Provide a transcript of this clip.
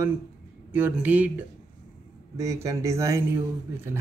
On your need, they can design you, they can.